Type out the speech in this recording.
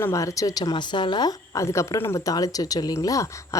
நம்ம அரைச்சி வச்ச மசாலா, அதுக்கப்புறம் நம்ம தாளித்து வச்சோம் இல்லைங்களா,